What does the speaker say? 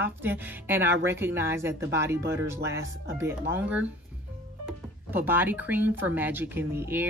Often, and I recognize that the body butters last a bit longer. A body cream for Magic in the Air.